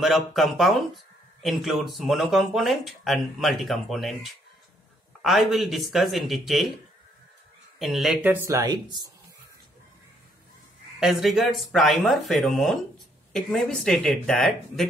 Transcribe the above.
Number of compounds includes monocomponent and multicomponent. I will discuss in detail in later slides. As regards primer pheromone, it may be stated that they